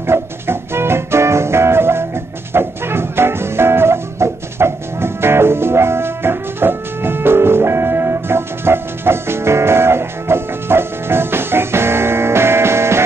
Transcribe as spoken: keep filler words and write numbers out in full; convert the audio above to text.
(no speech)